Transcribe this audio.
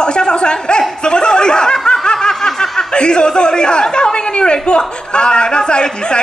消防栓。哎，怎么这么厉害？你怎么这么厉害？我在后面跟你蕊过。好，来，那再一题，再。